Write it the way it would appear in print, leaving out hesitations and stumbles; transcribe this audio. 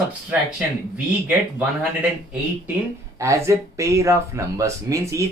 Subtraction, we get 118 as a pair of numbers. Means each